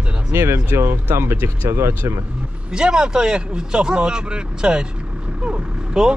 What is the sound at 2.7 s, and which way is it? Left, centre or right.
Speech, centre.